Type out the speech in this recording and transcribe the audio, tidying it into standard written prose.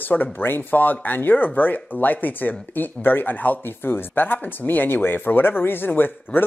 Sort of brain fog, and you're very likely to eat very unhealthy foods. That happened to me anyway. For whatever reason, with